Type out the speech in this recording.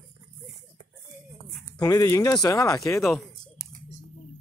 同你哋影張相啊！嗱，企喺度。